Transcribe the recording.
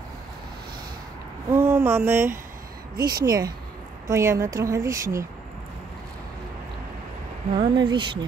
O, mamy wiśnie. Pojemy trochę wiśni. Mamy wiśnie.